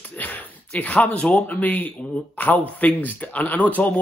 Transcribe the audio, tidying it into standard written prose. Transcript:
It hammers home to me how things, and I know it's almost